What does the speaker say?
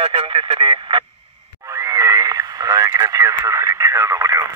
73. YA, 여기는 DS3KLW.